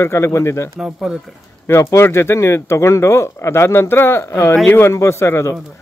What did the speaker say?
ಕಾಲಕ್ಕೆ ಬಂದಿದ್ದೆ? ನಾವು ಅಪ್ಪದಕ್ಕೆ. ನೀವು ಅಪ್ಪವ್ರ ಜೊತೆ ನೀವು ತಗೊಂಡು ಅದಾದ ನಂತರ ನೀವು ಅನುಭವಿಸ್ತಾ ಇರೋದು.